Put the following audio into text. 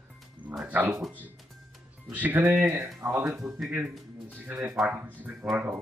চালু করছে। তো সেখানে আমাদের প্রত্যেকের সেখানে পার্টিসিপেট করাটা।